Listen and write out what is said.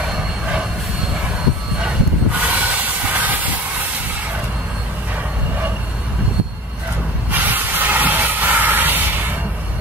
(no speech)